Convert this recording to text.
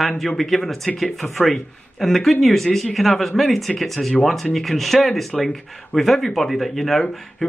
And you'll be given a ticket for free. And the good news is you can have as many tickets as you want, and you can share this link with everybody that you know who